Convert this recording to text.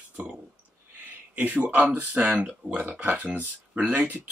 Fool. If you understand weather patterns related